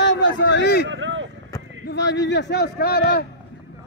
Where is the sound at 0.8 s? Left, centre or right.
Right.